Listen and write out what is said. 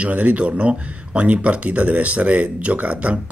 Girone del ritorno ogni partita deve essere giocata.